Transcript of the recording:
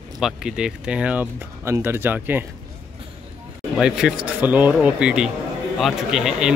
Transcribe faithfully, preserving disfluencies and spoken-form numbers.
बाकी देखते हैं अब अंदर जाके। भाई fifth floor O P D आ चुके हैं।